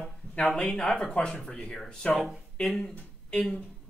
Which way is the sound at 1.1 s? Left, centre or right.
Left.